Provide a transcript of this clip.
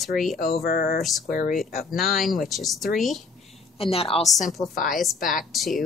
3 over square root of 9, which is 3. And that all simplifies back to